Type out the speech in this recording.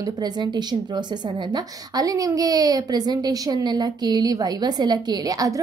ಒಂದು presentation process ಅನ್ನೋದನ್ನ. ಅಲ್ಲಿ ನಿಮಗೆ ಪ್ರೆಸೆಂಟೇಷನ್ ಎಲ್ಲ ಕೇಳಿ, ವೈವಸ್ ಎಲ್ಲ ಕೇಳಿ, ಅದರ.